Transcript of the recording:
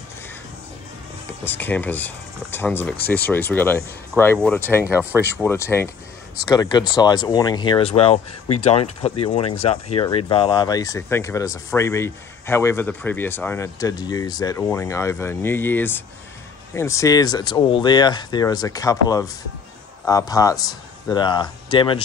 But this camper's got tons of accessories. We've got a grey water tank, our fresh water tank. It's got a good size awning here as well. We don't put the awnings up here at Redvale RV, so think of it as a freebie. However, the previous owner did use that awning over New Year's and says it's all there. There is a couple of parts that are damaged.